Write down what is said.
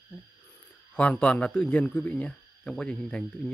Hoàn toàn là tự nhiên quý vị nhé, trong quá trình hình thành tự nhiên.